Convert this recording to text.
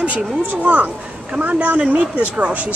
She moves along. Come on down and meet this girl. She's